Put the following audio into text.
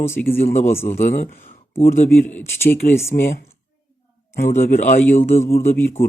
18 yılında basıldığını, burada bir çiçek resmi, burada bir ay yıldız, burada bir kuruş.